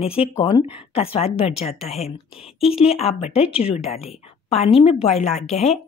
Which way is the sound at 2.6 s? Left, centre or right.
Left.